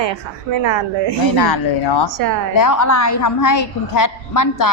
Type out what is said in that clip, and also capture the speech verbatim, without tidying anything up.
ค่ะ ไม่นานเลย ไม่นานเลยเนาะ ใช่ แล้วอะไรทำให้คุณแคทมั่นใจ